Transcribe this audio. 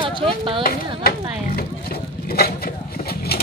Tsheb pawv nyob qab tais.